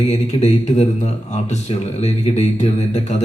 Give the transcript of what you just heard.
എനിക്ക് ഡേറ്റ് തരുന്ന ആർട്ടിസ്റ്റുകൾ, അല്ലെങ്കിൽ എനിക്ക് ഡേറ്റ് തരുന്ന എന്റെ കഥ.